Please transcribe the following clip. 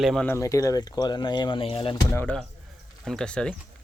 ఏమన్నా మెటీరియల్ పెట్టుకోవాలన్నా ఏమన్నా వేయాలనుకున్నా కూడా పనికి వస్తుంది.